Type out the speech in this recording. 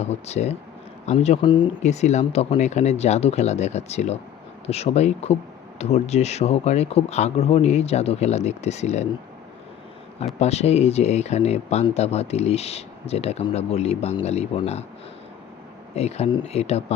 হচ্ছে। আমি যখন গেছিলাম তখন এখানে জাদু খেলা দেখাচ্ছিল। তো সবাই খুব ধৈর্যের সহকারে খুব আগ্রহ নিয়েই জাদু খেলা দেখতেছিলেন। আর পাশেই এই যে এইখানে পান্তা ভাত ইলিশ, যেটাকে আমরা বলি বাঙালি পোনা, এটা।